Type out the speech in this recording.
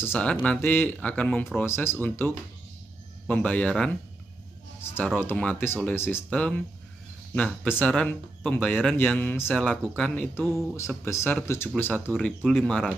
Sesaat nanti akan memproses untuk pembayaran secara otomatis oleh sistem. Nah, besaran pembayaran yang saya lakukan itu sebesar 71.500.